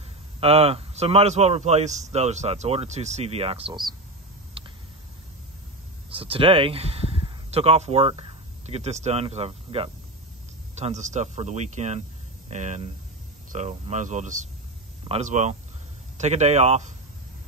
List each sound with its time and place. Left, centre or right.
0.4 s speech: centre
4.6 s a sound: centre
6.0 s speech: centre